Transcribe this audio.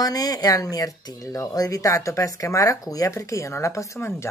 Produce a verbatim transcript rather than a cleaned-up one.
E al mirtillo. Ho evitato pesca e maracuja perché io non la posso mangiare.